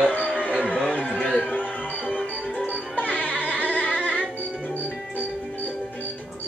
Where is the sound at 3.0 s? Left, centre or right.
Left.